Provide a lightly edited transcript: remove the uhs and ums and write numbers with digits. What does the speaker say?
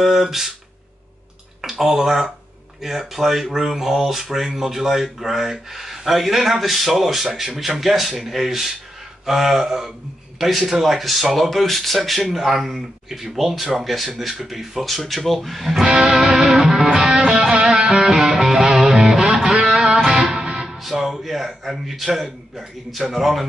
Verbs, all of that. Yeah, play, room, hall, spring, modulate, great. You then have this solo section, which I'm guessing is basically like a solo boost section, and if you want to, I'm guessing this could be foot switchable. So yeah, and you can turn that on, and